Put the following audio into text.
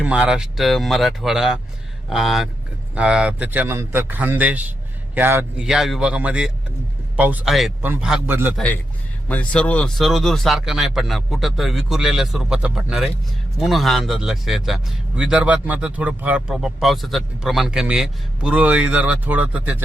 महाराष्ट्र, मराठवाडा, त्याच्यानंतर खानदेश या या विभागामध्ये पाऊस आहेत, पण भाग बदलत आहे. म्हणजे सर्वदूर सारखा नाही पडणार, कुठं तर विखुरलेल्या स्वरूपाचा पडणार आहे. म्हणून हा अंदाज लक्षात यायचा. विदर्भात मात्र थोडं फार पावसाचं प्रमाण कमी आहे. पूर्व विदर्भात थोडं तर त्याच्या.